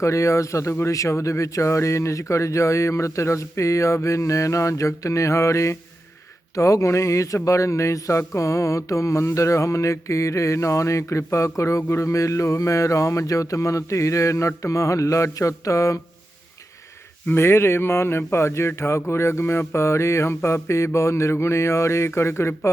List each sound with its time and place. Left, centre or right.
0.0 s mantra: left
17.3 s speech: left